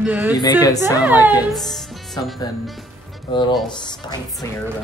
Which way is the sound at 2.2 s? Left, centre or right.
Centre.